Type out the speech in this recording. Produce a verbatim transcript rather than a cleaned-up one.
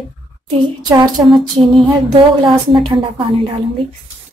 चार चम्मच चीनी है। दो गिलास मैं ठंडा पानी डालूंगी।